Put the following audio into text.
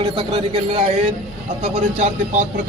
तक्रारी केलेल्या आहेत. आतापर्यंत 4 ते 5 प्रकार.